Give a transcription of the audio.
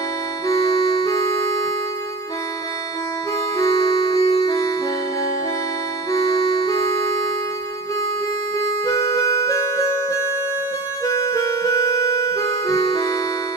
(no speech)